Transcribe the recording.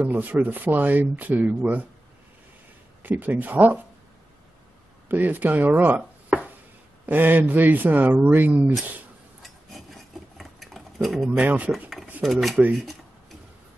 Similar through the flame to keep things hot. But yeah, it's going all right. And these are rings that will mount it, so there'll be